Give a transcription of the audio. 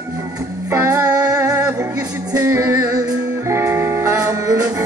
5 will get you 10. I'm gonna.